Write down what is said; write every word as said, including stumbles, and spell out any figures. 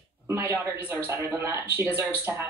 My daughter deserves better than that. She deserves to have.